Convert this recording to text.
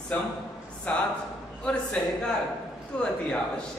सम, साथ और सहकार तो अति आवश्यक।